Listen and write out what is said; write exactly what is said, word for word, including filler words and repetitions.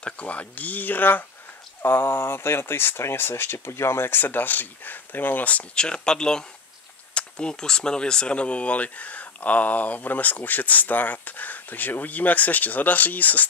Taková díra. A tady na té straně se ještě podíváme, jak se daří. Tady mám vlastně čerpadlo, pumpu jsme nově zrenovovali a budeme zkoušet start. Takže uvidíme, jak se ještě zadaří se.